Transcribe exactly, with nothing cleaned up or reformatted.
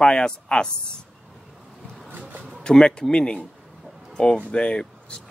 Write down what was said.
Inspires us to make meaning of the.